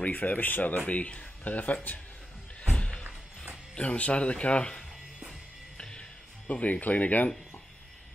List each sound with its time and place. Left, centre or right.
0.0 s speech: left
2.6 s music: centre
3.7 s speech: left
5.8 s music: centre